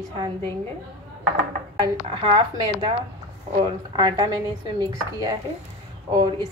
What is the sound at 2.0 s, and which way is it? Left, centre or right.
Speech, right.